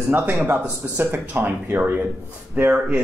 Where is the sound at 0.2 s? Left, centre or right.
Right.